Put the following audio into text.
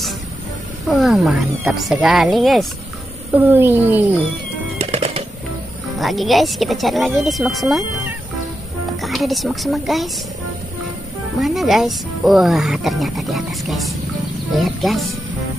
Wah, mantap sekali guys. Wih. Lagi guys, kita cari lagi di semak-semak. Apakah ada di semak-semak guys? Mana guys? Wah, ternyata di atas guys. Lihat guys.